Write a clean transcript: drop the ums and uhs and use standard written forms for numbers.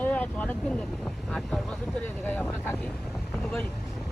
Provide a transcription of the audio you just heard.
অনেকদিন ধরে 8-10 বছর ধরে এই জায়গায় আমরা থাকি, কিন্তু ওই।